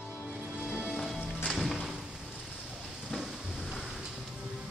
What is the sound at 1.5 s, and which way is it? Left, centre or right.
Music, centre.